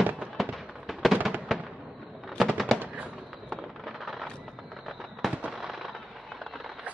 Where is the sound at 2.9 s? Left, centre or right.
Right.